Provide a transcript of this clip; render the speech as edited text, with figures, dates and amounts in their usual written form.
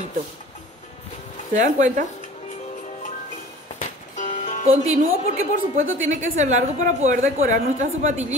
¿Se dan cuenta? Continúo porque por supuesto tiene que ser largo para poder decorar nuestra zapatillita.